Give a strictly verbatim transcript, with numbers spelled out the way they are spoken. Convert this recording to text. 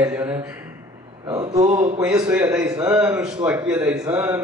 Né? Então, eu tô, conheço ele há dez anos, estou aqui há dez anos.